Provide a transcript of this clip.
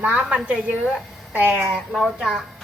น้ำมันจะเยอะแต่เราจะ